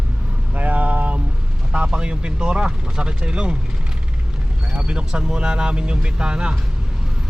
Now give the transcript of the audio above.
Kaya matapang yung pintura, masakit sa ilong. Kaya binuksan muna namin yung bintana.